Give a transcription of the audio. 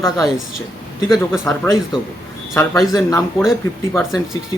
টাকা এসছে, ঠিক আছে, ওকে সারপ্রাইজ দেবো। সারপ্রাইজের নাম করে 50%, 60।